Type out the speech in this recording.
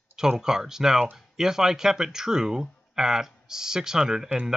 total cards. Now, if I kept it true at 600 and